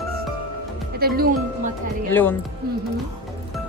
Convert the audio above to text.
Это лен материал. Лен. Мгм.